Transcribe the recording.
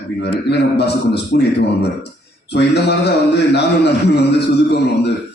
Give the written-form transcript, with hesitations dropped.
அப்படின்வாரு. இல்லை, நம்ம பாஸ் கொஞ்சம் ஸ்பூன் ஏற்றுவாங்க. ஸோ இந்த மாதிரி தான் வந்து நானும் வந்து சுதுக்கவங்க வந்து.